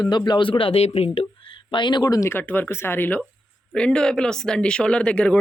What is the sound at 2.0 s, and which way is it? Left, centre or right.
Speech, left.